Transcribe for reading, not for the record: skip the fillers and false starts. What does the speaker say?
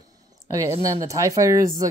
Okay, and then the TIE Fighters,